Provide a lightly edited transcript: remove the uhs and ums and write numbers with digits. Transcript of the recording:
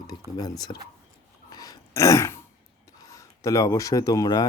দেখে নেবে অ্যান্সার। তাহলে অবশ্যই তোমরা।